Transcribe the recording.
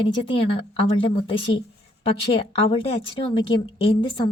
അനുജത്തിയാണ് അവളുടെ മുത്തശ്ശി. പക്ഷേ അവളുടെ അച്ഛനും അമ്മയ്ക്കും എന്ത്